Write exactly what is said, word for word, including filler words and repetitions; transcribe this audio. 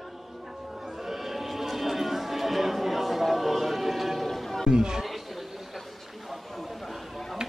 Níž.